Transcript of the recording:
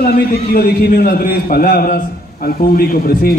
Solamente quiero dirigirme unas breves palabras al público presente.